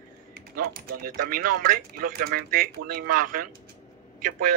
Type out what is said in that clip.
¿no? Donde está mi nombre y lógicamente una imagen que pueda.